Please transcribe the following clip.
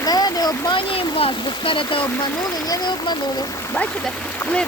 Ми не обманюємо вас, бо скажете, обманули, ні, не обманули. Бачите,